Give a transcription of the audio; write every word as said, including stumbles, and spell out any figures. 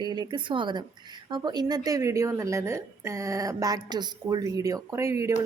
വീഡിയോയിലേക്ക് സ്വാഗതം. അപ്പോൾ ഇന്നത്തെ വീഡിയോ എന്നുള്ളത് back to school video. കുറേ വീഡിയോകൾ.